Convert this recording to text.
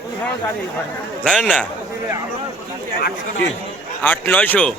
জানেন না? কি 800-900?